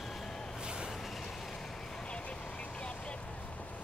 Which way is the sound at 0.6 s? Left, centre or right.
Centre.